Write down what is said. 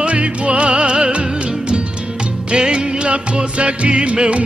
Igual en la fosa gime un